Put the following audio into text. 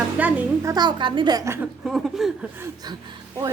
ย่าหนิงเท่าๆกันนี่แหละ โอ้ย